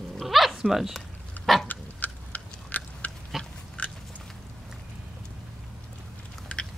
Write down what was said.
Smudge.